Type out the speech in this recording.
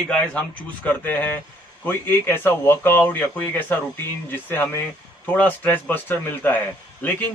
Guys हम choose करते हैं कोई एक ऐसा वर्कआउट या कोई एक ऐसा रूटीन जिससे हमें थोड़ा स्ट्रेस बस्टर मिलता है, लेकिन।